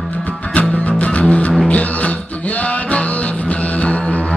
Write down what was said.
Get lifted, yeah, get lifted.